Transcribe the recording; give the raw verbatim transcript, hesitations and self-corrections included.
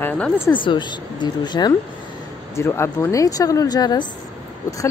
معنا. ما تنسوش ديروا j'aime، ديروا abonner، تشغلوا الجرس. وتخلوا.